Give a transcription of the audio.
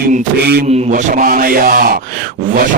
శ్రీం వశమానయ వశ.